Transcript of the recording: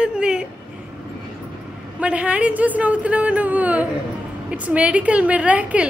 ఉంది. మా డాడీని చూసి నవ్వుతున్నావు నువ్వు. It's medical miracle.